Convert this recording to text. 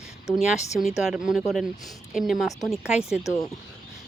তো উনি আসছে, উনি তো আর মনে করেন এমনি মাছ তো অনেক খাইছে, তো।